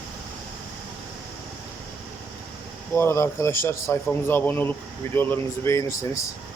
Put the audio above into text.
Bu arada arkadaşlar, sayfamıza abone olup videolarımızı beğenirseniz